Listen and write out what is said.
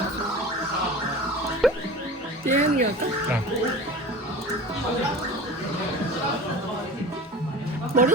뒤에 하는 게 낫다? 응. 머리?